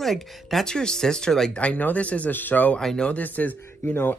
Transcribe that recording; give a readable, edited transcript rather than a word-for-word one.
Like, that's your sister. Like, I know this is a show. I know this is, you know,